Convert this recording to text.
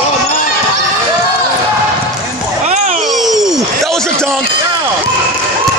Oh, that was a dunk.